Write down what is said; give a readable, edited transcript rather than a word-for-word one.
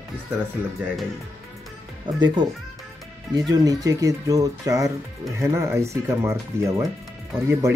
इस तरह से लग जाएगा ये। अब देखो ये जो नीचे के जो चार है ना आईसी का मार्क दिया हुआ है, और ये बड़ी।